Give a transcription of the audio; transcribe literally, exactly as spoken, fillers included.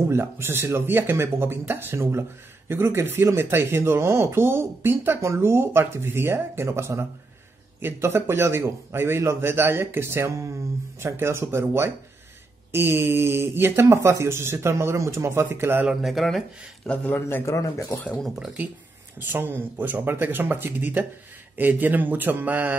Nubla. O sea, si los días que me pongo a pintar se nubla. Yo creo que el cielo me está diciendo: no, tú pinta con luz artificial, que no pasa nada. Y entonces, pues ya os digo, ahí veis los detalles que se han, se han quedado súper guay. Y, y esta es más fácil, o sea, esta armadura es mucho más fácil que la de los necrones. Las de los necrones, voy a coger uno por aquí. Son, pues aparte de que son más chiquititas, eh, tienen muchos más.